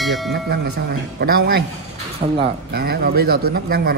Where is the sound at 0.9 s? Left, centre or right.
Right.